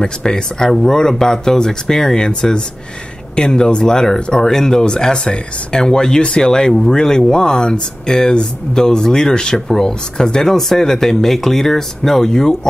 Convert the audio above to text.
Space. I wrote about those experiences in those letters or in those essays. And what UCLA really wants is those leadership roles, because they don't say that they make leaders. No, you